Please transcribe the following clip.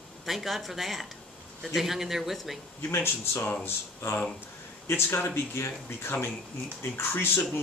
Thank God for that, that they hung in there with me. You mentioned songs. It's got to be becoming increasingly